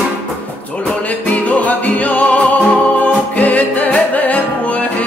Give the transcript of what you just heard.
Solo le pido a Dios que te dé.